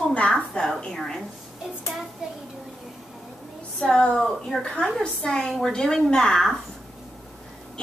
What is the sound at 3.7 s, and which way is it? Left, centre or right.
A woman's voice, centre.